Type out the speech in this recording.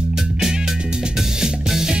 (no speech)